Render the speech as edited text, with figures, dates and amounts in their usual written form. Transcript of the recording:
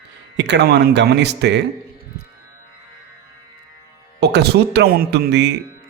ఇక్కడ మనం గమనిస్తే ఒక సూత్రం ఉంటుంది.